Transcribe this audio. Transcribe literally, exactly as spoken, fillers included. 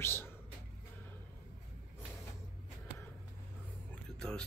Look at those.